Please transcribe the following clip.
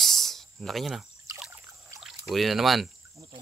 Ang laki niya na. Huli na naman.